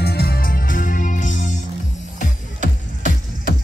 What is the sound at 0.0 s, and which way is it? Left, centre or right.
Music, left.